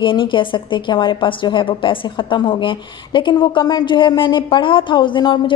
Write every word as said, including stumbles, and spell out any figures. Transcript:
ये नहीं कह सकते कि हमारे पास जो है वो पैसे ख़त्म हो गए हैं। लेकिन वो कमेंट जो है मैंने पढ़ा था उस दिन और मुझे।